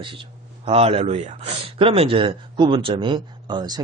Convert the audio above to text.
것이죠. 할렐루야. 그러면 이제 구분점이.